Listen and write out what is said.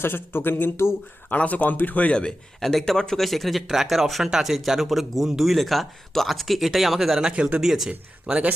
Token কিন্তু আরামসে complete হয়ে যাবে। অ্যান্ড দেখতে পাচ্ছ গাইস, এখানে যে ট্র্যাকার অপশানটা আছে যার উপরে গুণ 2 লেখা, তো আজকে এটাই আমাকে গারেনা খেলতে দিয়েছে। মানে গাইস।